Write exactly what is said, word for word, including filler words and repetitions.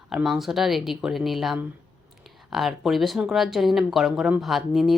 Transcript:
আর মাংসটা রেডি করে নিলাম। আর পরিবেশন করার জন্য এখানে গরম গরম ভাত নিয়ে নিলাম।